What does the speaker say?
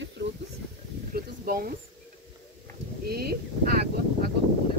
De frutos, frutos bons e água, água pura.